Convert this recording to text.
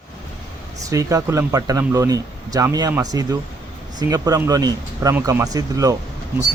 శ్రీకాకుళం పట్టణంలోని జామియా మసీదు, సింగపురంలోని ప్రముఖ మసీదుల్లో.